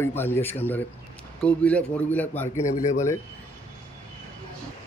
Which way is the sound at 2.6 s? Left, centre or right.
Left.